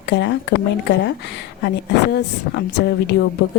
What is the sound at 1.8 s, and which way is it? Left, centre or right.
A woman's voice, left.